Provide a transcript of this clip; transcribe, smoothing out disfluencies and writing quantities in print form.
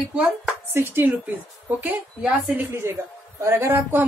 Equal 16 rupees. Okay, याद से लिख लीजिएगा। और अगर आपको।